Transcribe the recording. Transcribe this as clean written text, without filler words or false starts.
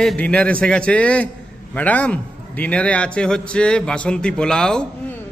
Dinner এসে গেছে madam. ডিনারে আছে হচ্ছে বাসন্তী পোলাও।